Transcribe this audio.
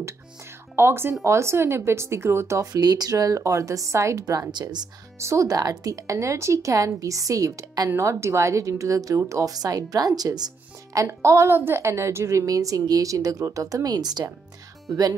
Auxin also inhibits the growth of lateral or the side branches so that the energy can be saved and not divided into the growth of side branches, and all of the energy remains engaged in the growth of the main stem. When